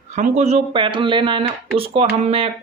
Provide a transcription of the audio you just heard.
हमको जो पैटर्न लेना है ना उसको हमें।